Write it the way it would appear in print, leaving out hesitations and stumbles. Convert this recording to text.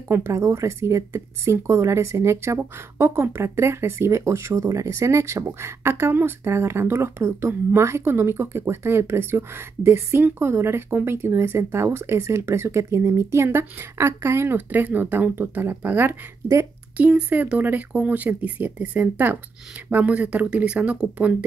Compra 2 recibe $5 en Extrabucks o compra 3 recibe $8 en Extrabucks. Acá vamos a estar agarrando los productos más económicos que cuestan el precio de $5 con 29 centavos. Ese es el precio que tiene mi tienda. Acá en los tres nos da un total a pagar de $15 con 87 centavos. Vamos a estar utilizando cupón.